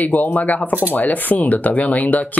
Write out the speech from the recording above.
Igual uma garrafa comum, ela é funda, tá vendo? Ainda aqui.